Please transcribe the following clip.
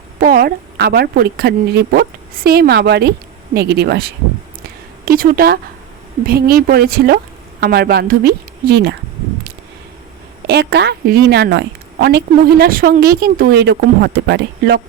পর আবার পরীক্ষার রিপোর্ট সেম আবারই নেগেটিভ আসে। কিছুটা ভেঙেই পড়েছিল আমার বান্ধবী রিনা। একা রিনা নয়, অনেক মহিলার সঙ্গেই কিন্তু এরকম হতে পারে।